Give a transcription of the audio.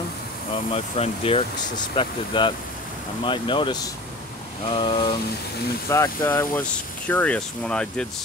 My friend Dirk suspected that I might notice. And in fact, I was curious when I did